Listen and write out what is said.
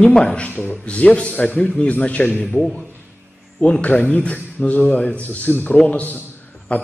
Понимая, что Зевс отнюдь не изначальный бог, он Кронид называется, сын Кроноса, а